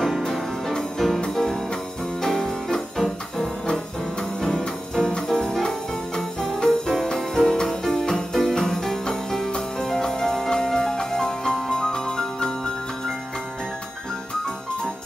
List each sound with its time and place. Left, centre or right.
0.9 s music: centre